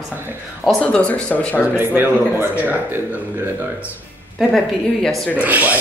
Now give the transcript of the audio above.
Something. Also, those are so sharp. Does it make me a little more attractive? I'm good at darts. Babe, I beat you yesterday twice.